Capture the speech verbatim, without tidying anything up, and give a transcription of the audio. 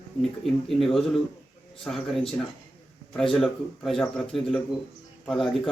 ఇన్ని ఇన్ని రోజులు సహకరించిన ప్రజలకు, ప్రజాప్రతినిధులకు, పద అధికారులకు.